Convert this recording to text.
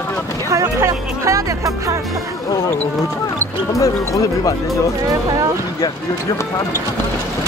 가요, 가요, 가야 돼, 가, 가, 가. 선배님 거기서 밀면 안 되죠. 네, 가요. 야, 이거 위험한.